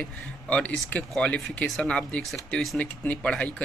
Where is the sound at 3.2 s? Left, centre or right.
Centre.